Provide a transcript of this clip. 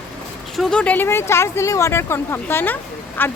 শুধু delivery charge দিলেই order confirm, তাই না? আর